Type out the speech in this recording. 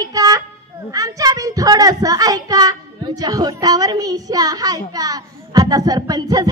ऐका, आमच्या बिन थोडस ऐका, तुमच्या होटावर मिशा हाय का? आता सरपंच.